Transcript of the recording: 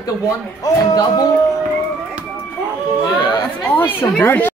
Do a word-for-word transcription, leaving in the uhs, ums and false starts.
The one and double? Yeah. That's awesome, Good.